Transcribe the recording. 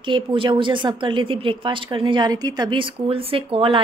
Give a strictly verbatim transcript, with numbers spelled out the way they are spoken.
के पूजा वूजा सब कर ली थी, ब्रेकफास्ट करने जा रही थी, तभी स्कूल से कॉल आया।